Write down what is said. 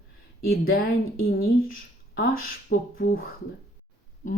І день, і ніч аж попухли.